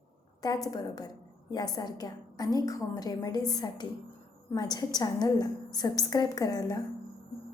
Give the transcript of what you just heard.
त्याचबरोबर यासारख्या अनेक होम रेमेडीजसाठी माझ्या चॅनलला सबस्क्राईब करायला.